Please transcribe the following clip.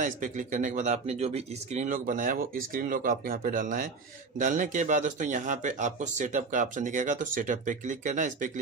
इस पर क्लिक करने के बाद आपने जो भी स्क्रीन लॉक बनाया वो स्क्रीन लॉक आपको यहाँ पे डालना है। डालने के बाद दोस्तों यहाँ पे आपको सेटअप का ऑप्शन दिखेगा, तो सेटअप पे क्लिक करना है। इस पर क्लिक।